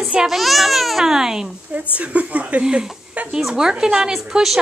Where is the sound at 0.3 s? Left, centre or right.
Centre.